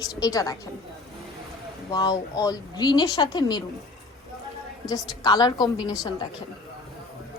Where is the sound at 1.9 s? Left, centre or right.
Centre.